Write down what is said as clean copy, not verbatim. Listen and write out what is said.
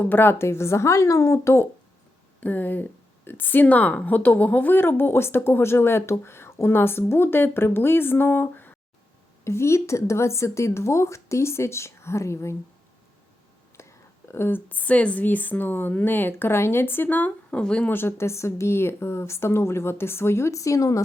Брати в загальному, то ціна готового виробу ось такого жилету у нас буде приблизно від 22 тисяч гривень. Це, звісно, не крайня ціна. Ви можете собі встановлювати свою ціну.